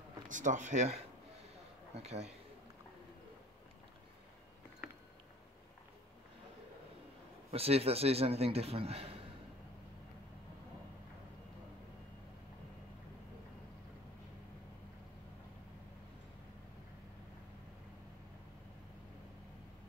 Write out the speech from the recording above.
Stuff here. Okay. We'll see if that sees anything different.